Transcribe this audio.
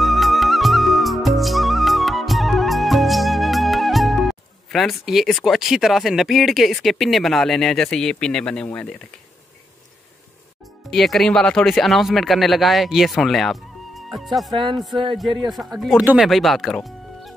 Friends, ये इसको अच्छी तरह से नपीड़ के इसके पिन्ने बना लेने हैं, जैसे ये पिन्ने बने हुए हैं, देख। ये करीम वाला थोड़ी सी अनाउंसमेंट करने लगा है, ये सुन लें आप। अच्छा फ्रेंड्स, जेरी असां अगली उर्दू में भाई बात करो।